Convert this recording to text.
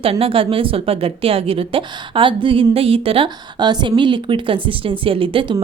ತಣ್ಣಗಾದ್ಮೇಲೆ ಸ್ವಲ್ಪ ಗಟ್ಟಿಯಾಗಿರುತ್ತೆ. ಆದ್ದರಿಂದ ಈ ಥರ ಸೆಮಿ ಲಿಕ್ವಿಡ್ ಕನ್ಸಿಸ್ಟೆನ್ಸಿಯಲ್ಲಿದ್ದರೆ ತುಂಬ.